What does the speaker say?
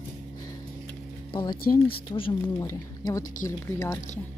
Полотенец тоже море. Я вот такие люблю яркие.